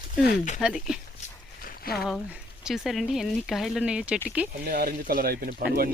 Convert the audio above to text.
అది వావ్, చూసారండి ఎన్ని కాయలు ఉన్నాయో చెట్టుకి. అన్ని ఆరెంజ్ కలర్ అయిపోయినాయి, పండు.